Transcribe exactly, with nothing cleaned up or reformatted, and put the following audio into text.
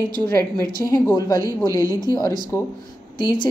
जो रेड मिर्चें हैं गोल वाली वो ले ली थी और इसको तीन से।